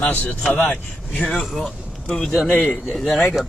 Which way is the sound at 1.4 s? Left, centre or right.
Centre.